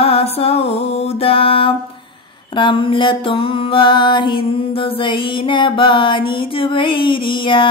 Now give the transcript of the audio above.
Sauda റംലത്തും വഹിന്ദു സൈനബാനി Juwairiya.